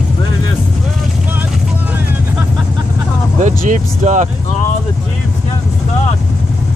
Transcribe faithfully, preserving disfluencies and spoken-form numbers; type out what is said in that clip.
They're just The Jeep's stuck. Oh, the Jeep's getting stuck.